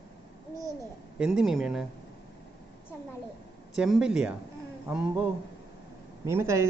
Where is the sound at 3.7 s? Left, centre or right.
Centre.